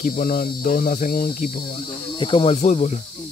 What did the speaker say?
Equipo no, dos no hacen un equipo, ¿va? Es como el fútbol.